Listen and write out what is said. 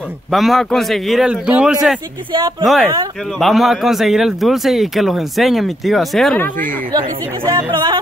Vamos a conseguir el dulce. Sí quisiera probar. No, vamos a conseguir el dulce y que los enseñe mi tío a hacerlo. Sí, lo que sí quisiera probar.